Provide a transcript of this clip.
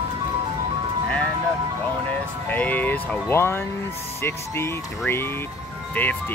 And the bonus pays 163.50.